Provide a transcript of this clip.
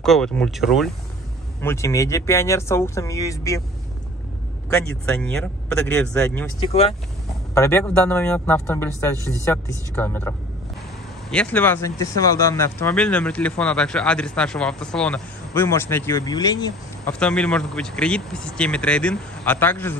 Такой вот мультируль, мультимедиа Pioneer с ауксом USB, кондиционер, подогрев заднего стекла. Пробег в данный момент на автомобиле составит 60 тысяч километров. Если вас заинтересовал данный автомобиль, номер телефона, а также адрес нашего автосалона вы можете найти в объявлении. Автомобиль можно купить в кредит по системе Trade-in, а также за